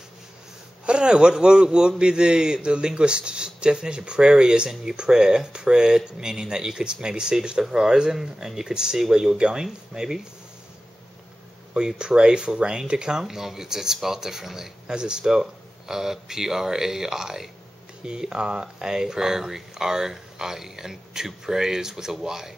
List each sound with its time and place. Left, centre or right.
0.8 s a man's voice: right
12.0 s a man's voice: right